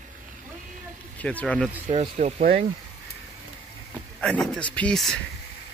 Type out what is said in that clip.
Kids are under the stairs still playing. I need this piece.